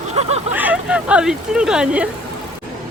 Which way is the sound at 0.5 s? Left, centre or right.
Centre.